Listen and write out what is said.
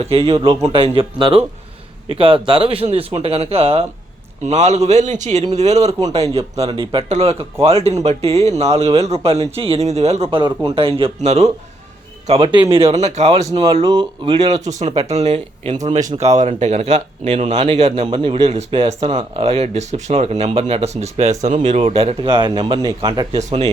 KG లోపు ఉంటాయని చెప్తున్నారు. ఇక ధర విషయం తీసుకుంటే కనుక 4,000 నుంచి 8,000 వరకు ఉంటాయని చెప్తున్నారండి. ఈ పెట్టెల యొక్క క్వాలిటీని బట్టి 4,000 రూపాయల నుంచి 8,000 రూపాయల వరకు ఉంటాయని చెప్తున్నారు. కాబట్టి మీరు ఎవరన్నా కావాల్సిన వాళ్ళు వీడియోలో చూస్తున్న పెట్టెల్ని ఇన్ఫర్మేషన్ కావాలంటే కనుక నేను నాని గారి నెంబర్ని వీడియోలో డిస్ప్లే చేస్తాను. అలాగే డిస్క్రిప్షన్లో ఒక నెంబర్ని, అడ్రస్ని డిస్ప్లే చేస్తాను. మీరు డైరెక్ట్గా ఆయన నెంబర్ని కాంటాక్ట్ చేసుకొని.